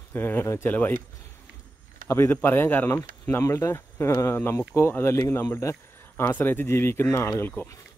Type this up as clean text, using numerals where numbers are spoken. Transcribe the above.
ചിലവായി. അപ്പോൾ ഇത് പറയാൻ കാരണം നമുക്കോ അതല്ലെങ്കിൽ നമ്മളുടെ ആശ്രയിച്ച് ജീവിക്കുന്ന ആളുകൾക്കോ.